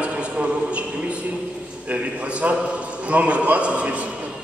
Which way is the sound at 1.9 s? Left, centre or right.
Right.